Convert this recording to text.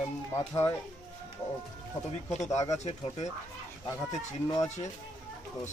মাথায় ক্ষতবিক্ষত দাগ আছে, ঠোঁটে আঘাতের চিহ্ন আছে। তো।